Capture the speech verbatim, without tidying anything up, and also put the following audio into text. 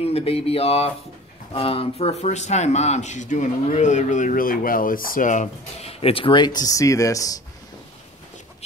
The baby off. Um, for a first-time mom, she's doing really, really, really well. It's, uh, it's great to see this.